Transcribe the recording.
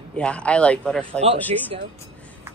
Yeah, I like butterfly bushes. Here you go.